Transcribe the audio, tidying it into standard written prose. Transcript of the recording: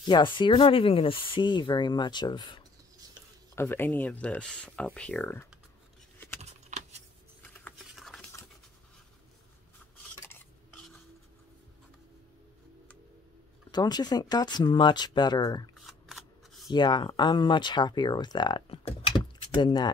Yeah, see, you're not even going to see very much of any of this up here. Don't you think that's much better? Yeah, I'm much happier with that than that.